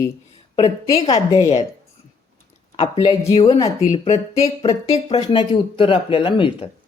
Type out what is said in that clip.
प्रत्येक अध्यायात आपल्या जीवनातील प्रत्येक प्रत्येक प्रश्नाची उत्तरं आपल्याला मिळतात.